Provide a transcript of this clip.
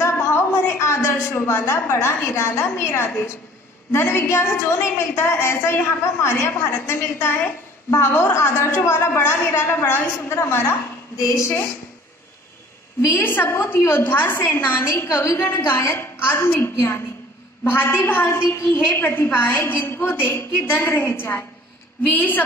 भाव भरे आदर्शों वाला बड़ा निराला मेरा देश। धन विज्ञान से जो नहीं मिलता है ऐसा यहाँ पर हमारे यहाँ भारत में मिलता है। भाव और आदर्शों वाला बड़ा निराला बड़ा ही सुंदर हमारा देश है। वीर सपूत योद्धा सेनानी कविगण गायक आत्मज्ञानी, भांति भांति की है प्रतिभाएं जिनको देख के दंग रह जाए। वीर।